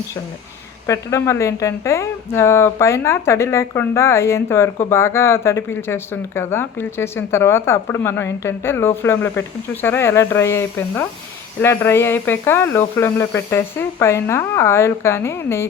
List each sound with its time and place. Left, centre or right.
0.9 s a woman's voice: centre